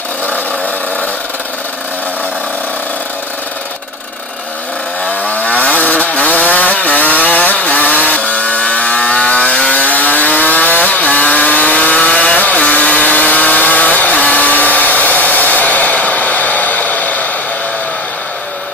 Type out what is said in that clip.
(no speech)